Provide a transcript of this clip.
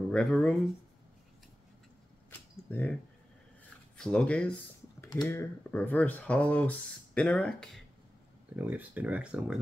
Revavroom there. Florges up here. Reverse Holo Spinarak. I know we have Spinarak somewhere.